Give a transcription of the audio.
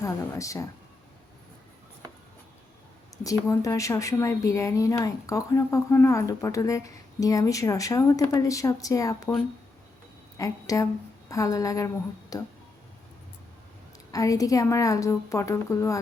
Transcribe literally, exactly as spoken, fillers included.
ভালোবাসা। জীবন তো আর সবসময় বিরিয়ানি নয়, কখনো কখনো আলু পটলের নিরামিষ রসাও হতে পারে সবচেয়ে আপন একটা ভালো লাগার মুহূর্ত। আর এদিকে আমার আলু পটলগুলো।